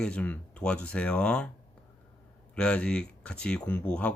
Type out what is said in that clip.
좀 도와주세요. 그래야지 같이 공부하고.